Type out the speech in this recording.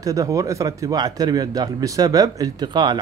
التدهور إثر اتباع التربية الداخلية بسبب التقاء.